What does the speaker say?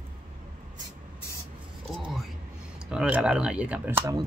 Uy, me lo regalaron ayer, campeón. Está muy